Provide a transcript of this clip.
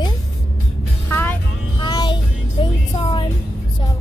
High boots on. So.